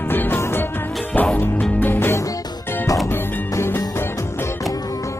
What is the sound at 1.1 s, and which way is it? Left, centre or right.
Music, left.